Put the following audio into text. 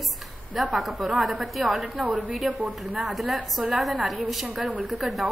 தான் பார்க்க போகிறோம். அதை பற்றி ஆல்ரெடி நான் ஒரு வீடியோ போட்டிருந்தேன். அதில் சொல்லாத நிறைய விஷயங்கள் உங்களுக்கு இருக்க.